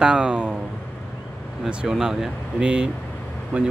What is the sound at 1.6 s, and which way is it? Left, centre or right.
Speech, centre.